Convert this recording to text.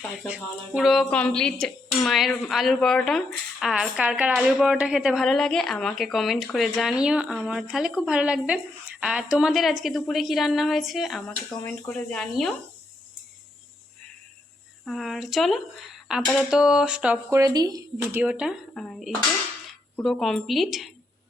পুরো কমপ্লিট মায়ের আলুর পরোটা। আর কার কার আলুর পরোটা খেতে ভালো লাগে আমাকে কমেন্ট করে জানিও, আমার তাহলে খুব ভালো লাগবে। আর তোমাদের আজকে দুপুরে কি রান্না হয়েছে আমাকে কমেন্ট করে জানিও। আর চলো আপাতত স্টপ করে দিই ভিডিওটা। আর এই যে পুরো কমপ্লিট।